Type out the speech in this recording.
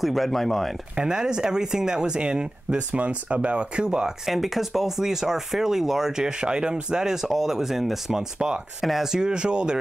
Read my mind. And that is everything that was in this month's A Baoa Qu box. And because both of these are fairly large-ish items, that is all that was in this month's box. And as usual, there